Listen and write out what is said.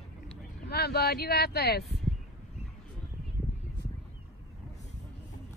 Come on, bud, you got this.